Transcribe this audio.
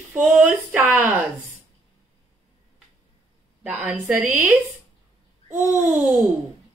4 stars. The answer is Oo.